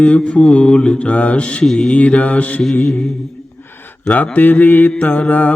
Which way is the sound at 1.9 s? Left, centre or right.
Left.